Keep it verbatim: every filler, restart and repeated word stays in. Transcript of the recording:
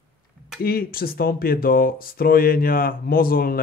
I przystąpię do strojenia mozolnego.